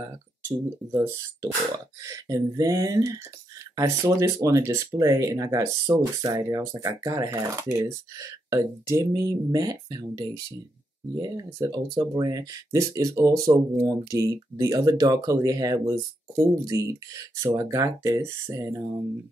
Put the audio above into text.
To the store. And then I saw this on a display and I got so excited. I was like, I gotta have this. A Demi Matte Foundation. Yeah, it's an Ulta brand. This is also warm deep. The other dark color they had was cool deep. So I got this, and